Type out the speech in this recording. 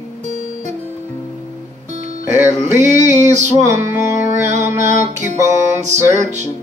At least one more round, I'll keep on searching.